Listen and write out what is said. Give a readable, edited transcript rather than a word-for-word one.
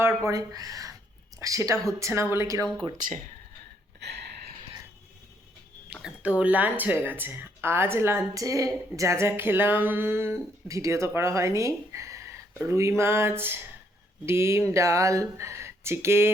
খাওয়ার পরে সেটা হচ্ছে না বলে কীরকম করছে। তো লাঞ্চ হয়ে গেছে। আজ লাঞ্চে যা যা খেলাম ভিডিও তো করা হয়নি। রুই মাছ, ডিম, ডাল, চিকেন।